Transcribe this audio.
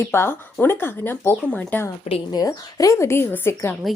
கண்டிப்பா உனக்காக நான் போக மாட்டேன் அப்படின்னு ரேவதி யோசிக்கிறாங்க.